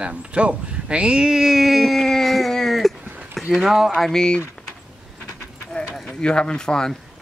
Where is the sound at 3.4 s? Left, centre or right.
Centre.